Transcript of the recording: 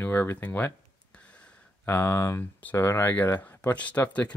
Knew where everything went. So and I got a bunch of stuff to